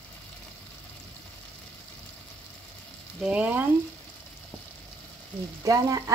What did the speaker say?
Then, we gonna